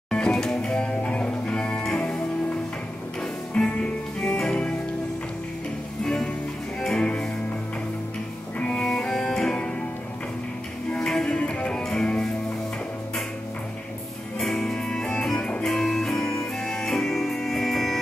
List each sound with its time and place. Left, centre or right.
0.1 s music: centre
6.8 s music: centre
8.5 s music: left
8.8 s music: centre
10.9 s music: centre
11.3 s music: left
11.7 s music: centre
14.4 s music: centre